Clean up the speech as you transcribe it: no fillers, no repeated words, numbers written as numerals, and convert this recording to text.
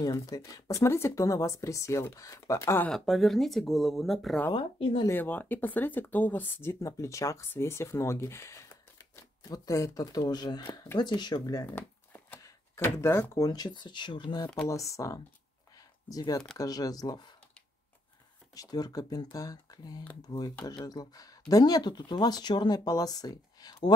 Посмотрите, кто на вас присел. Поверните голову направо и налево. И посмотрите, кто у вас сидит на плечах, свесив ноги. Вот это тоже. Давайте еще глянем. Когда кончится черная полоса? Девятка жезлов. Четверка пентаклей. Двойка жезлов. Да нету тут у вас черной полосы. У